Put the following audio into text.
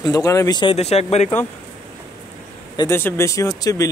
দোকানের বিষয় দেশে একবারই কম, এদেশে বেশি হচ্ছে।